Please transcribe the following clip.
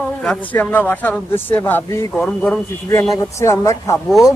যাচ্ছি আমরা বাসার উদ্দেশ্যে। ভাবি গরম গরম খিচুড়ি রান্না করছে, আমরা খাবো।